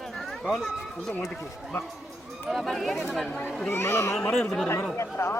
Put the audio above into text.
கால் உள்ள மாட்டிக்கலாம். வா. இது ஒரு மரம் இருக்குது பாரு, மரம்.